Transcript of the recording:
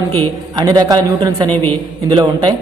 అన్ని రకాల న్యూట్రియన్స్ అనేవి ఇందులో ఉంటాయి.